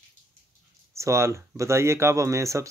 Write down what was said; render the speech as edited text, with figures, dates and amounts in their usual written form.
सवाल, बताइए काबा में सब।